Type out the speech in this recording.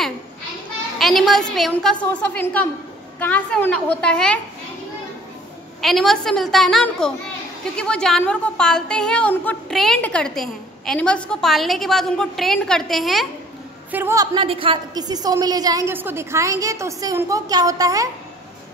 Animals पे। उनका source of income कहाँ से होता है? एनिमल्स से मिलता है ना उनको, क्योंकि वो जानवर को पालते हैं, उनको ट्रेंड करते हैं। एनिमल्स को पालने के बाद उनको ट्रेंड करते हैं, फिर वो अपना दिखा किसी शो में ले जाएंगे, उसको दिखाएंगे, तो उससे उनको क्या होता है?